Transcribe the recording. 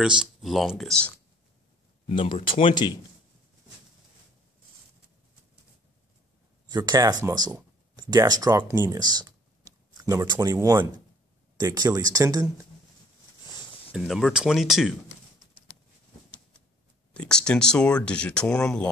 Longus. Number 20, your calf muscle, gastrocnemius. Number 21, the Achilles tendon. And number 22, the extensor digitorum longus.